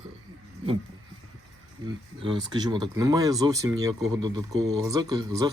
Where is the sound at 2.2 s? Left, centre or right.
Centre.